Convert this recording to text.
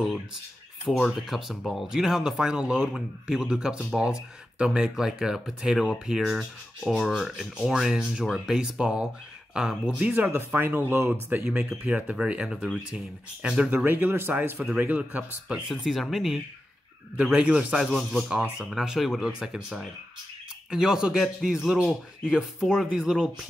Loads for the cups and balls. You know how in the final load, when people do cups and balls, they'll make like a potato appear or an orange or a baseball. Well, these are the final loads that you make appear at the very end of the routine. And they're the regular size for the regular cups, but since these are mini, the regular size ones look awesome. And I'll show you what it looks like inside. And you also get these little, you get four of these little